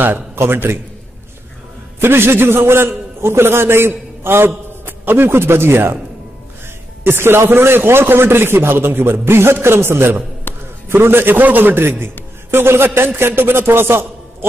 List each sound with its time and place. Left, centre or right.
0.4 s a man's voice: right
2.0 s a man's voice: right
7.0 s a man's voice: right
10.5 s a sound: left
10.9 s a man's voice: right
12.4 s a man's voice: right